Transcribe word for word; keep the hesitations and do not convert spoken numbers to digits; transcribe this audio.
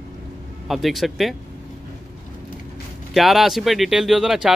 आप देख सकते हैं। क्या रहा आसिफ भाई, डिटेल दियो ज़रा। चार।